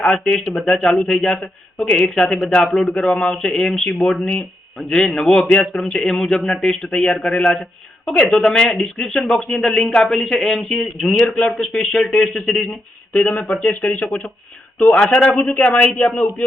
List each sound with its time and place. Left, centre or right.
0.0 s a man's voice: centre
5.5 s a man's voice: left
13.1 s a man's voice: left